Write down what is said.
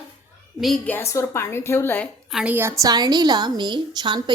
मी गॅसवर पाणी ठेवलं आहे आणि या चाळणीला मी छानपैकी.